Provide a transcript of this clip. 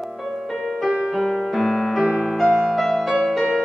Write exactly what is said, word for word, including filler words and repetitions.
(no speech)